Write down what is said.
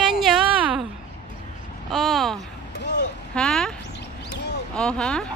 Nyo. Oh. Ha? Oh, ha?